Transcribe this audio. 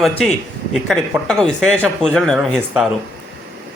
వచ్చి ఇక్కడి పుట్టకు విశేష పూజలు నిర్వహిస్తారు.